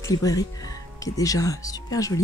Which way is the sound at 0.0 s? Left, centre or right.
Centre.